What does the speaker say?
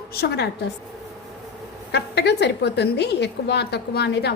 Sugar add చేస్తాం. కరెక్ట్గా సరిపోతుంది, ఎక్కువ తక్కువ అనేది.